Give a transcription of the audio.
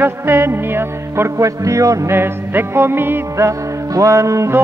Neurastenia por cuestiones de comida. Cuando